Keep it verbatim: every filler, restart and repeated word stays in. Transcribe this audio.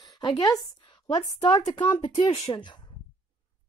I guess let's start the competition.